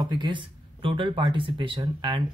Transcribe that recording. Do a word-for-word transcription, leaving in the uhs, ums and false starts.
Topic is total participation and.